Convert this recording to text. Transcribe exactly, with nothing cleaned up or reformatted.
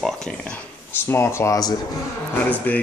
Walk in. Small closet, not as big.